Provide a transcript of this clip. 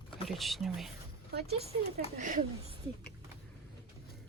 Коричневый. Хочешь себе такой хвостик?